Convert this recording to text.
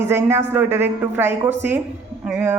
Design না আসলো, ওইটার একটু ফ্রাই করছি।